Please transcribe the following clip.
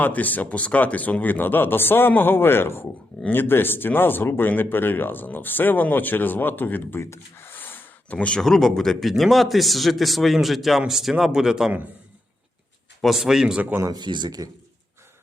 Опускатись, он видно, да, до самого верху. Ніде стіна з грубою не перев'язана. Все воно через вату відбите. Тому що груба буде підніматись, жити своїм життям, стіна буде там по своїм законам фізики.